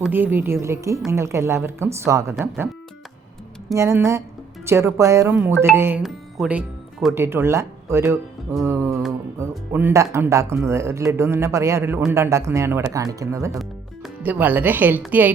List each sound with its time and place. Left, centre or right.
0.0 s speech: centre
3.7 s speech: centre
13.6 s speech: centre